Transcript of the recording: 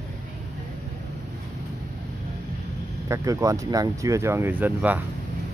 Các cơ quan chức năng chưa cho người dân vào.